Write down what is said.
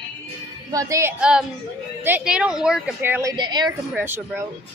But they don't work apparently. The air compressor broke.